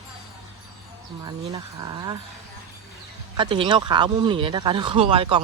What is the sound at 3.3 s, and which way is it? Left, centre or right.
Speech, centre.